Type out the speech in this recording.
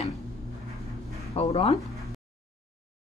Hold on.